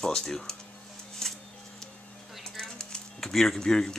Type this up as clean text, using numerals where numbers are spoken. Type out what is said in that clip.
Supposed to. Computer, computer, computer.